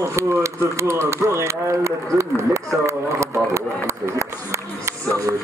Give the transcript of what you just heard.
Faute pour Boréal de Lexor. Bravo.